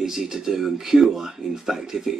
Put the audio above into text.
Easy to do and cure, in fact, if it